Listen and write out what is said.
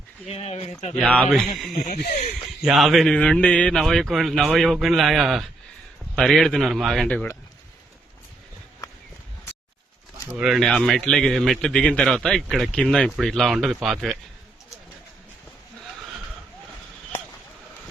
58 నుండి నవయువకునిలాగా పరిగెడుతున్నారు మాకంటే కూడా. చూడండి, ఆ మెట్లు దిగిన తర్వాత ఇక్కడ కింద ఇప్పుడు ఇట్లా ఉంటుంది పాత్వే.